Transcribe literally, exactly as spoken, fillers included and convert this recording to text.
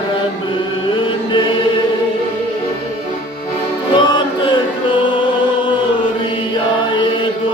Rămâne, toată gloria e.